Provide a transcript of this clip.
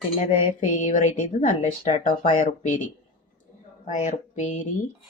പിന്നെ അതേ ഫേവറേറ്റ്, ഇത് നല്ല ഇഷ്ടമാണ് കേട്ടോ, പയറുപ്പേരി. പയറുപ്പേരി.